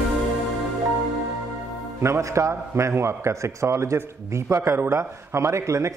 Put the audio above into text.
नमस्कार, मैं हूं आपका सेक्सोलॉजिस्ट दीपक अरोड़ा। हमारे क्लिनिक।